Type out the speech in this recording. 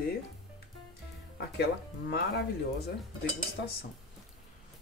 Aquela maravilhosa degustação.